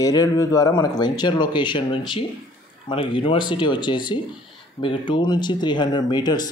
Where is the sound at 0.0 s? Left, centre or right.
Centre.